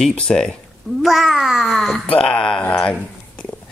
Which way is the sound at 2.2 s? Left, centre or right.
Centre.